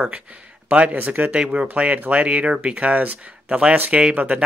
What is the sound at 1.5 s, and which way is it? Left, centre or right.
Speech, right.